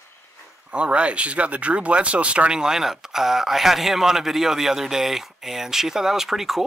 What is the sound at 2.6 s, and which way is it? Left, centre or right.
Speech, centre.